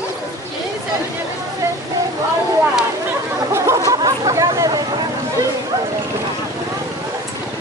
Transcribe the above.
Hola.